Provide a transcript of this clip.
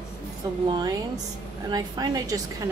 the lines, and I find I just kind